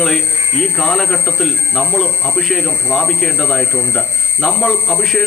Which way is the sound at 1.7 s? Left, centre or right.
Left.